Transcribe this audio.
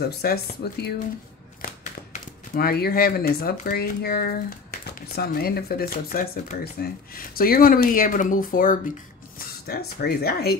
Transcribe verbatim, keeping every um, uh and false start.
Obsessed with you. While you're having this upgrade here, something ending for this obsessive person. So you're gonna be able to move forward. That's crazy. I hate